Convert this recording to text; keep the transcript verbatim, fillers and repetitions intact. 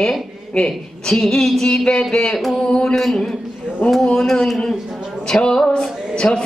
네, 지지배배 우는 우는 저, 저.